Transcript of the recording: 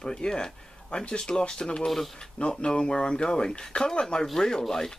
But yeah, I'm just lost in the world of not knowing where I'm going. Kind of like my real life.